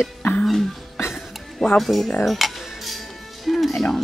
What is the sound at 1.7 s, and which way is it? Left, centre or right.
Speech, centre.